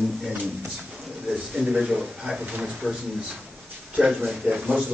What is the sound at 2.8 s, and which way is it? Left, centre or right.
Speech, centre.